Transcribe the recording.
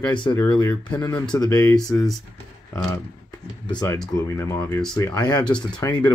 Like I said earlier, pinning them to the bases, besides gluing them, obviously. I have just a tiny bit of